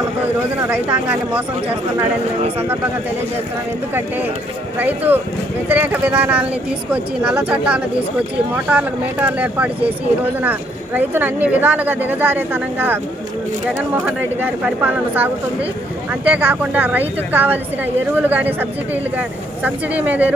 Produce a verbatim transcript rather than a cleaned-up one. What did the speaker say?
ఈ రోజున రైతాంగాన్ని మోసం చేస్తున్నాడని మేము ఈ సందర్భంగా తెలియజేస్తున్నాం. ఎందుకంటే రైతు వ్యతిరేక విధానాలని తీసుకొచ్చి, నల్ల చట్టాలను తీసుకొచ్చి, మోటార్లకు మీటర్లు ఏర్పాటు చేసి ఈ రోజున రైతును అన్ని విధాలుగా దిగజారేతనంగా జగన్మోహన్ రెడ్డి గారి పరిపాలన సాగుతుంది. అంతేకాకుండా రైతుకు కావలసిన ఎరువులు కానీ సబ్సిడీలు కానీ సబ్సిడీ మీద ఎరువులు.